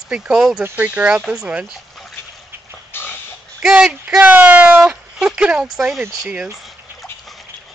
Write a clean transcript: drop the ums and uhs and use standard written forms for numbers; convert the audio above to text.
Be cold to freak her out this much. Good girl! Look at how excited she is.